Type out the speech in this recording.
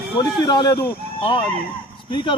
కొలికి రాలేదు. ఆ స్పీకర్.